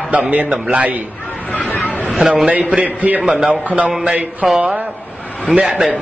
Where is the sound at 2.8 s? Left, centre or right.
Right.